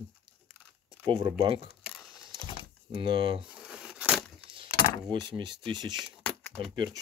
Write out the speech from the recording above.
Powerbank на 80 тысяч ампер.